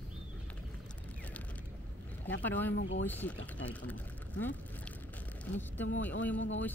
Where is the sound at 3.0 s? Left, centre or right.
Centre.